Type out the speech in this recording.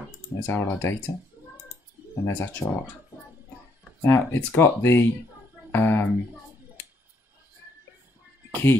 There's our data, and there's our chart. Now it's got the key.